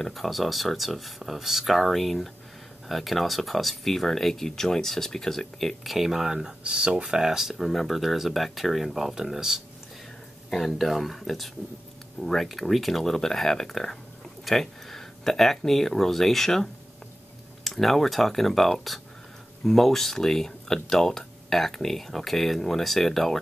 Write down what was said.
Going to cause all sorts of scarring. It can also cause fever and achy joints just because it came on so fast. Remember, there is a bacteria involved in this, and it's wreaking a little bit of havoc there. Okay, the acne rosacea. Now we're talking about mostly adult acne. Okay, and when I say adult, we're